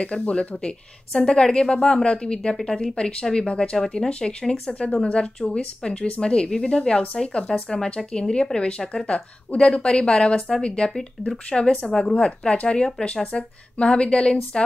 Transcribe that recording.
बोलत होते. संत गाडगेबाबा अमरावती विद्यापीठातील परीक्षा विभागाच्या वतीनं शैक्षणिक सत्र 2024-25 मध्ये विविध व्यावसायिक अभ्यासक्रमाच्या केंद्रीय प्रवेशाकरता उद्या दुपारी 12 वाजता विद्यापीठ दृकश्राव्य सभागृहात प्राचार्य, प्रशासक, महाविद्यालयीन स्टाफ.